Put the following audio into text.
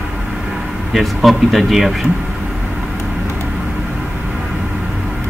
Just copy the JOption.